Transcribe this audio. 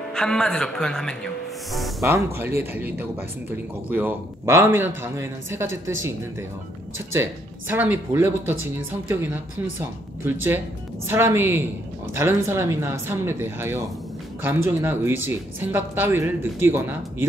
한마디로 표현하면요, 마음 관리에 달려있다고 말씀드린 거고요. 마음이란 단어에는 세 가지 뜻이 있는데요. 첫째, 사람이 본래부터 지닌 성격이나 품성. 둘째, 사람이 다른 사람이나 사물에 대하여 감정이나 의지, 생각 따위를 느끼거나